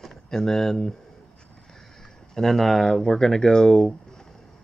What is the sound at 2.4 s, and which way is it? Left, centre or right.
Speech, centre.